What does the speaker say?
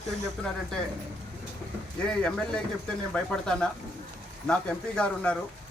ఏం చెప్తున్నాడంటే, ఏ ఎమ్మెల్యేకి చెప్తే నేను భయపడతానా, నాకు ఎంపీ గారు ఉన్నారు.